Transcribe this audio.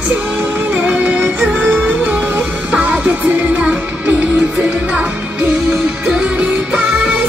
死ね海バケツな水はひっくり返。